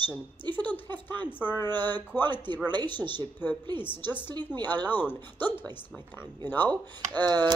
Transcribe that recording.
If you don't have time for a quality relationship, please just leave me alone. Don't waste my time, you know.